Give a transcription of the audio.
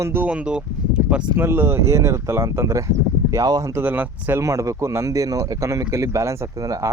ಒಂದು ಪರ್ಸ್ನಲ್ ಏನಿರುತ್ತಲ್ಲ ಅಂತಂದರೆ, ಯಾವ ಹಂತದಲ್ಲಿ ನಾನು ಸೆಲ್ ಮಾಡಬೇಕು, ನಂದೇನು ಎಕನಾಮಿಕಲಿ ಬ್ಯಾಲೆನ್ಸ್ ಆಗ್ತದೆ. ಆ.